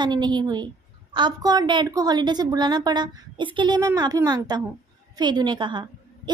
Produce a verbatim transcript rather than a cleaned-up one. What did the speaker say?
नहीं हुई। आपको और डैड को हॉलिडे से बुलाना पड़ा, इसके लिए मैं माफ़ी मांगता हूँ, फेदू ने कहा।